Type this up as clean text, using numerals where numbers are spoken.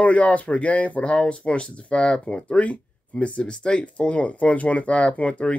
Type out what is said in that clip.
Total yards per game for the Hogs, 465.3. For Mississippi State, 425.3.